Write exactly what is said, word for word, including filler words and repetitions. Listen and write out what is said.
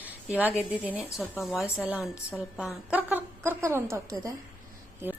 ಇವಾಗ ಎದ್ದಿದ್ದೀನಿ. ಸ್ವಲ್ಪ ವಾಯ್ಸ್ ಎಲ್ಲ ಒಂದು ಸ್ವಲ್ಪ ಕರ್ ಕರ್ ಕರ್ ಕರ್ ಅಂತ ಆಗ್ತಿದೆ.